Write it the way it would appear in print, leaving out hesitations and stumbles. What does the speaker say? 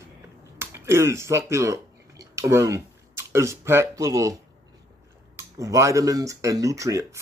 It is succulent. I mean, it's packed full of vitamins and nutrients.